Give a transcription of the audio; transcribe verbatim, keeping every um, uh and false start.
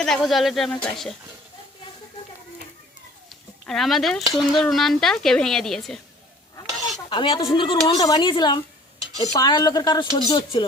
দেখো জলের ড্রামের পাশে। আর আমাদের সুন্দর উনানটা কে ভেঙে দিয়েছে। আমি এত সুন্দর করে উনুনটা বানিয়েছিলাম, এই পাড়ার লোকের কারো সহ্য হচ্ছিল।